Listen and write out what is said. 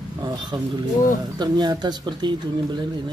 Alhamdulillah. Ternyata seperti itu nyembelih ini.